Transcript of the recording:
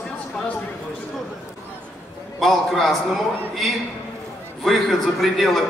Балл красному и выход за пределы.